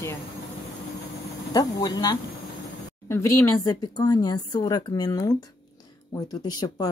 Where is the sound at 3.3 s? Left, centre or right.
Centre.